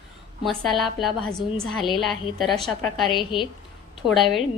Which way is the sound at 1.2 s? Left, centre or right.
Right.